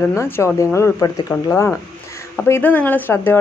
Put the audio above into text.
വരുന്ന ചോദ്യങ്ങൾ ഉൾപ്പെടുത്തിക്കൊണ്ടുള്ളതാണ്. അപ്പോൾ ഇത് നിങ്ങൾ ശ്രദ്ധയോടെ.